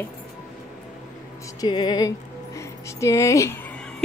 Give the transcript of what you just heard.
Stay. Stay.